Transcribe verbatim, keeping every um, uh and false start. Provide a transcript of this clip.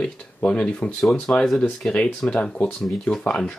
Wollen wir die Funktionsweise des Geräts mit einem kurzen Video veranschaulichen.